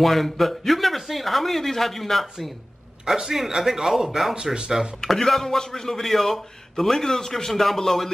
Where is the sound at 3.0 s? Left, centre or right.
Centre.